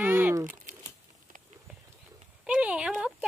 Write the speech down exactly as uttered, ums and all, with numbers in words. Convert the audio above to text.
Ừ. Cái này ông Út.